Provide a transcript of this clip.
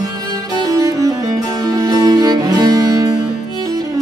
(no speech)